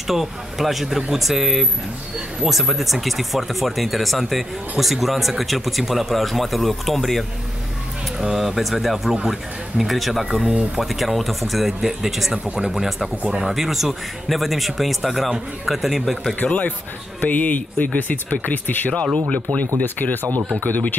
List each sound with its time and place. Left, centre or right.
0.0 s a man's voice: centre
9.8 s speech: centre
13.2 s speech: centre
13.5 s speech: centre
16.4 s speech: left
19.3 s speech: left
19.8 s speech: left